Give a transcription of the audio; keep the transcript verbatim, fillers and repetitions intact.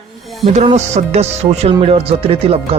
मित्रांनो, सध्या सोशल मीडियावर जत्रेतील अपघात.